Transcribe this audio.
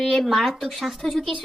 মারাত্মক স্বাস্থ্য ঝুঁকি।